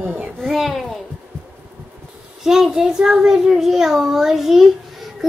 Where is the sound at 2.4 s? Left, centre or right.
Centre.